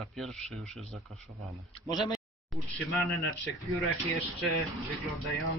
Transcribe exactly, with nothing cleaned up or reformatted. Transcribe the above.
A pierwszy już jest zakaszowany. Możemy Utrzymane na trzech piórach jeszcze, wyglądające.